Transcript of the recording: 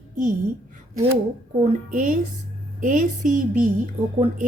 ই ও কোণ ACB ও কোণ।